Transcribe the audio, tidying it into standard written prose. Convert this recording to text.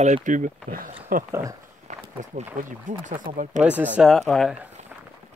La pub. Placement de produit, boum, 500 balles. Ouais, c'est ça, ouais.